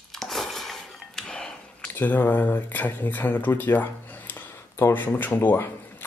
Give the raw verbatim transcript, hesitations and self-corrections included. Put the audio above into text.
接下来来看，给你看个猪蹄啊，到了什么程度啊？